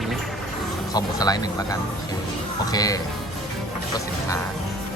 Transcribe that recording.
ขอหมูสไลด์หนึ่งแล้วกัน โอเค โอเค ก็สินค้า